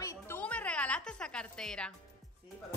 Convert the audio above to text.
Y tú me regalaste esa cartera. Sí, pero